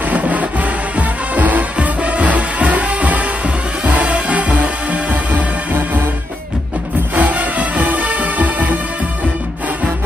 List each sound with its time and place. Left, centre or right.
0.1 s music: right
7.2 s music: right